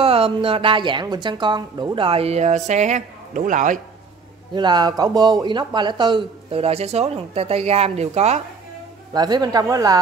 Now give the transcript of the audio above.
Đa dạng bình xăng con đủ đời xe ha, đủ loại, như là cổ bô inox 304 từ đời xe số tay gam đều có. Lại phía bên trong đó là.